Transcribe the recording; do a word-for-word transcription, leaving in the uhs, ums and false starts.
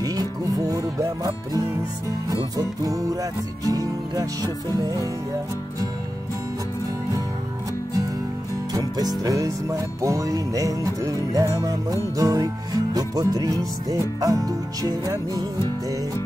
Și cu vorbe am aprins în făptura țigingașă femeia. Când pe străzi mai apoi ne întâlneam amândoi, după triste aducere aminte.